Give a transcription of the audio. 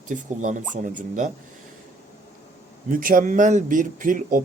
Aktif kullanım sonucunda mükemmel bir pil.